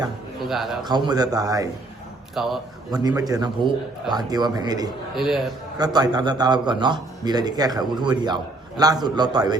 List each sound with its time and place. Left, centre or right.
0.3 s a man's voice: centre
0.9 s a man's voice: centre
2.3 s a man's voice: centre
2.9 s a man's voice: centre
5.1 s a man's voice: centre
5.7 s a man's voice: centre